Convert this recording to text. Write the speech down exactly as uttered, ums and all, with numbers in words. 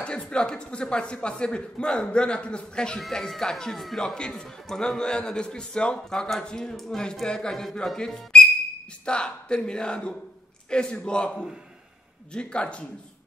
Cartinha dos Piroquitos, que você participa sempre mandando aqui nas hashtags Cartinha dos Piroquitos, mandando, né, na descrição, com a cartinha, o hashtag Cartinha dos Piroquitos. Está terminando esse bloco de cartinhas.